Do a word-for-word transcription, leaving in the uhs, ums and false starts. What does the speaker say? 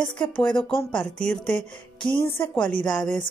Es que puedo compartirte quince cualidades.